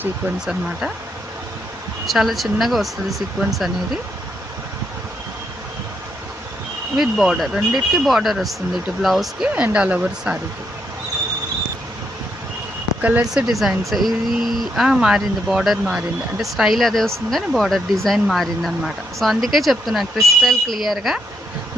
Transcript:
Sequence అనమాట. చాలా చిన్నగా వస్తుంది సీక్వెన్స్ అనేది. విత్ బార్డర్, రెండింటికి బార్డర్ వస్తుంది, ఇటు బ్లౌజ్కి and all over శారీకి. కలర్స్, డిజైన్స్ ఇది మారింది, బార్డర్ మారింది. అంటే స్టైల్ అదే వస్తుంది కానీ బార్డర్ డిజైన్ మారింది అనమాట. సో అందుకే చెప్తున్నాను క్రిస్టల్ క్లియర్గా.